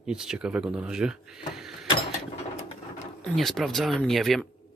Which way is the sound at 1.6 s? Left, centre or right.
Centre.